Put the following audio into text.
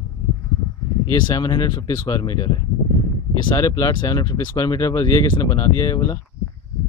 ये 750 square metre है। ये सारे plot 750 square metre पर ये किसने बना दिया है ये वाला।